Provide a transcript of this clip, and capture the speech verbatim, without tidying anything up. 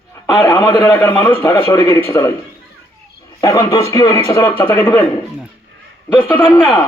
আর আমাদের এলাকার মানুষ ঢাকা শহরে গিয়ে রিক্সা চালায়। এখন দোষ কি ওই রিক্সা চালক চাচাকে দিবেন? দোষ তো তার না।